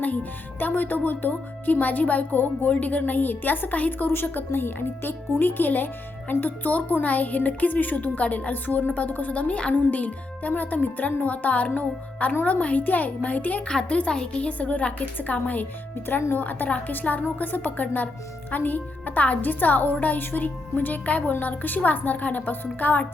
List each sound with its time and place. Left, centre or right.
0.0 s speech: left
13.7 s a woman's voice: left